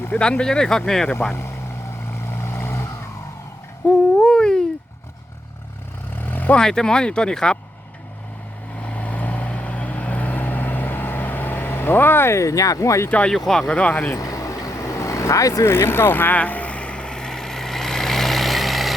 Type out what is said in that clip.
ไปดันไปยังได้คักแน่แต่บ้าน อุ้ย พอให้แต่หมอนี่ตัวนี้ครับ โอ้ยยากงัวอีจอยอยู่คอกแล้วเนาะฮะนี่ ขายซื้อM95